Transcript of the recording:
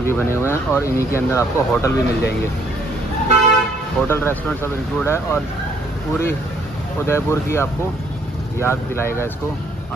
भी बने हुए हैं और इन्हीं के अंदर आपको होटल भी मिल जाएंगे। होटल रेस्टोरेंट सब इंक्लूड है और पूरी उदयपुर की आपको याद दिलाएगा इसको।